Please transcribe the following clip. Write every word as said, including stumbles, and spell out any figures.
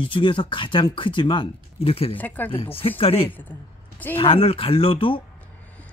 이 중에서 가장 크지만 이렇게 돼요. 색깔도 네, 색깔이 진한 반을 갈라도.